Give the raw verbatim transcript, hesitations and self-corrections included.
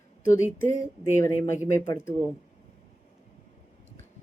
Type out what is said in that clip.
துதித்து தேவனை மகிமைப்படுத்துவோம்.